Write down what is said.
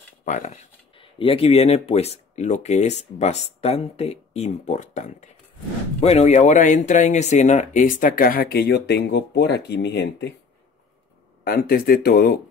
parar. Y aquí viene pues lo que es bastante importante. Bueno, y ahora entra en escena esta caja que yo tengo por aquí, mi gente. Antes de todo,